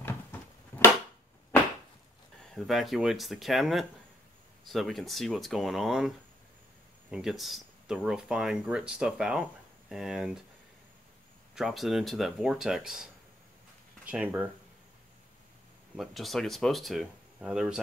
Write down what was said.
It evacuates the cabinet so that we can see what's going on and gets the real fine grit stuff out and drops it into that vortex chamber just like it's supposed to. There was